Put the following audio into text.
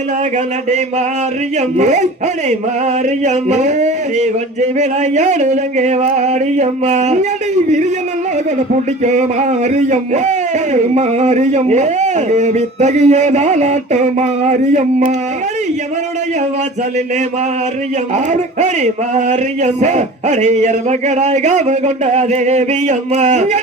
நாகலடி மாரியம்மா, அடி மாரியம்மா, நீ கொஞ்சம் விளையாடுதங்கே வாடியம்மா. அடி விரிய நல்லா பிடிக்க மாரியம்மா, மாரியம்மா, வித்தகியதாலாட்டம் மாரியம்மா. அடி எவனுடைய வாசலிலே மாரியம்மா, அடி மாரியம்மா, அடி எருமக்கடாய் காவு கொண்ட தேவியம்மா.